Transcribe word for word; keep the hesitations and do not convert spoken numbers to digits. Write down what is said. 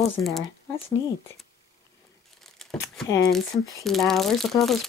In there. That's neat. And some flowers. Look at all those